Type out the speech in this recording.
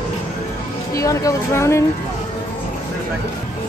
Do you want to go with Ronan?